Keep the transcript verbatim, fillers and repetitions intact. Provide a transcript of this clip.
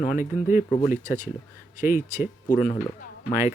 অনেক দিন ধরেই প্রবল ইচ্ছা ছিল, সেই ইচ্ছে পূরণ হলো। মায়ের।